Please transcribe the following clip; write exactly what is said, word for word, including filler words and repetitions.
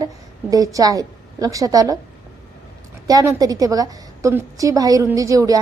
द्यायच्या आहेत. लक्षात आलं? त्यानंतर इथे बघा, तुमची बाही रुंदी जेवढी.